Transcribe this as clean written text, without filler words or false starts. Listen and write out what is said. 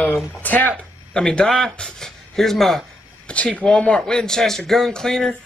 Dye. Here's my cheap Walmart Winchester gun cleaner.